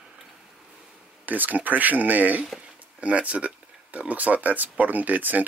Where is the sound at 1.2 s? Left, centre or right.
Right.